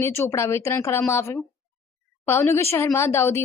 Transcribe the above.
ચોપડા વિતરણ કરવામાં આવ્યું. ભાવનગર શહેરમાં દાઉદી.